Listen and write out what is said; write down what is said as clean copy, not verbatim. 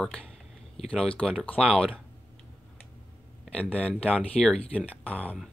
You can always go under cloud, and then down here you can